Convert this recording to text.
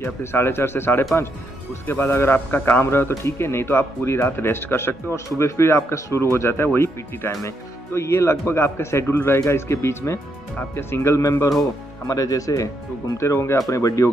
या फिर 4:30 से 5:30। उसके बाद अगर आपका काम रहा तो ठीक है, नहीं तो आप पूरी रात रेस्ट कर सकते हो और सुबह फिर आपका शुरू हो जाता है वही पीटी टाइम में। तो ये लगभग आपका शेड्यूल रहेगा। इसके बीच में आपके सिंगल मेंबर हो हमारे जैसे तो घूमते रहोगे अपने बड्डियों।